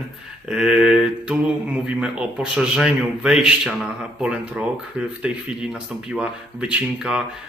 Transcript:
Tu mówimy o poszerzeniu wejścia na Pol'and'Rock. W tej chwili nastąpiła wycinka.